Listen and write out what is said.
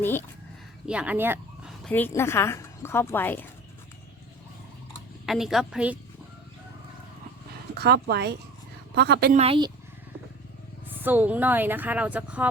นี้ อย่างอันเนี้ยพริกนะคะ ครอบไว้ อันนี้ก็พริก ครอบไว้ เพราะเขาเป็นไม้ สูงหน่อยนะคะ เราจะครอบ